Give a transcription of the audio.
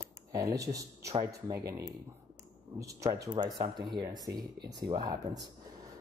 And let's just try to make any, let's try to write something here and see what happens.